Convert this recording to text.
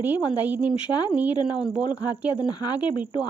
ಒಂದು 5 ನಿಮಿಷ ನೀರನ್ನು ಒಂದು ಬೌಲ್ಗೆ ಹಾಕಿ ಅದನ್ನು ಹಾಗೆ ಬಿಟ್ಟು.